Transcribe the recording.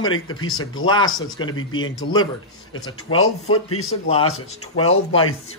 The piece of glass that's going to be being delivered. It's a 12-foot piece of glass. It's 12 by